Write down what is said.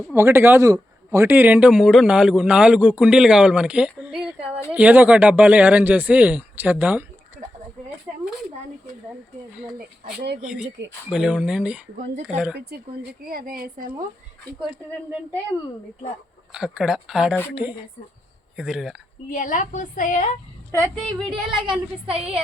ఒకటి కాదు, 1 2 3 4 4 కుండీలు కావాలి మనకి. కుండీలు కావాలి. ఏదో ఒక డబ్బాలో అరేంజ్ చేసి చేద్దాం. ఇక్కడ దగ్గర వేసాము, దానికి దానికి మళ్ళీ అదే గుంజుకి. భలే ఉందండి. గుంజు తప్పించి గుంజుకి అదే వేసాము. ఇంకోటి రెండంటే ఇట్లా అక్కడ ఆడొకటి వేసాం. ఎదురుగా. ఎలా పూస్తాయో ప్రతి వీడియోలా కనిపిస్తాయి.